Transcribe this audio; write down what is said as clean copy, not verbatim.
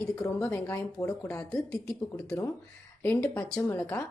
இதுக்கு ரொம்ப வெங்காயம் போடக்கூடாது, தித்திப்பு கொடுத்துரும். 2 பச்சை மிளகா.